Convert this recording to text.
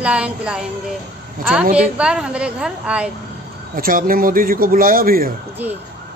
Line पिलाएंगे। अच्छा, आप एक बार हमारे घर आए। अच्छा, आपने मोदी जी को बुलाया भी है? जी।